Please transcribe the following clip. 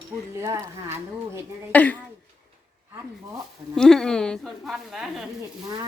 พูดเรือหาลูกเห็นอะไรได้ พันบ่นะ ส่วนพันแล้ว เห็ดนา